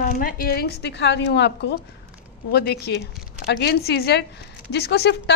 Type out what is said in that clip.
मैं इयरिंग्स दिखा रही हूँ आपको, वो देखिए अगेन सीजेड, जिसको सिर्फ।